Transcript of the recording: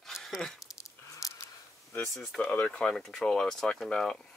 This is the other climate control I was talking about.